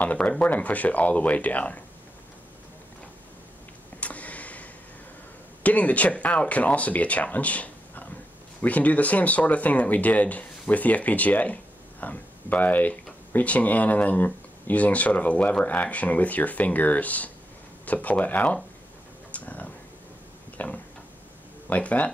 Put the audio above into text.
On the breadboard and push it all the way down. Getting the chip out can also be a challenge. We can do the same sort of thing that we did with the FPGA by reaching in and then using sort of a lever action with your fingers to pull it out. Again, like that.